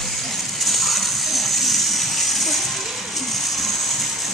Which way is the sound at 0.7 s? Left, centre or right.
Centre.